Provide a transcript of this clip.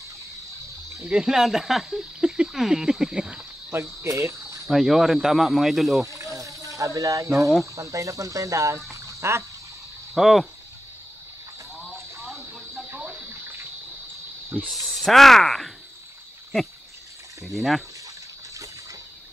Ganyan na daan. Pagkit. Ay, oh, rin tama mga idol oh. Kabila niya. No. Pantay na pantay daan. Ha? Oh. Isa. Pwede na.